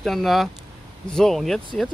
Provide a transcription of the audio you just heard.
Dann da. So, und jetzt.